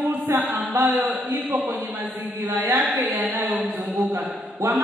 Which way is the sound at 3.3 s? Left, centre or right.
Right.